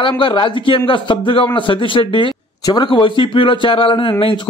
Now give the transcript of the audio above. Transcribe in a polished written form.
కాలంగా రాజకీయంగా స్తబ్దుగా ఉన్న సతీష్ రెడ్డి చివరకు వైసీపీలో చేరాలని నిర్ణయించుకున్నారు.